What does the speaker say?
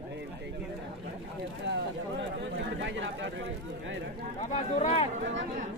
बाबा जोरात.